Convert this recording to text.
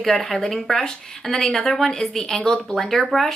Good highlighting brush. And then another one is the angled blender brush.